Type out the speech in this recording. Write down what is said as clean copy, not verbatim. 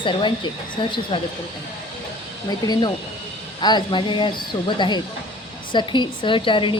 सर्वांचे सहर्ष स्वागत करत आहे. मैत्रिणींनो, आज माझ्या या सोबत आहेत सखी सहचारिणी.